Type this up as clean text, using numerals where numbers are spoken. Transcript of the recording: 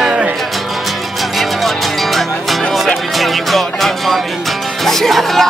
Everything you've got, no money.